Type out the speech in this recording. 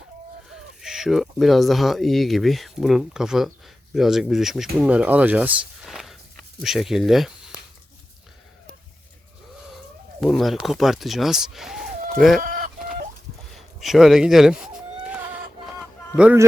Şu biraz daha iyi gibi. Bunun kafa birazcık büzüşmüş. Bunları alacağız. Bu şekilde. Bunları kopartacağız. Ve şöyle gidelim. Börülce.